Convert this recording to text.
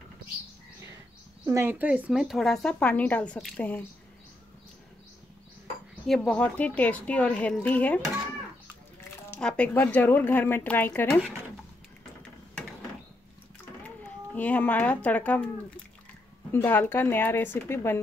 नहीं तो इसमें थोड़ा सा पानी डाल सकते हैं। ये बहुत ही टेस्टी और हेल्दी है, आप एक बार ज़रूर घर में ट्राई करें। ये हमारा तड़का दाल का नया रेसिपी बन।